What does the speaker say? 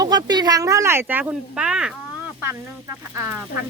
ปกติถังเท่าไหร่จ้าคุณป้า อ๋อ ปั่นหนึ่งจะพัน